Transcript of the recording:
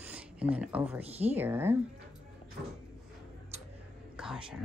And then over here, gosh, I don't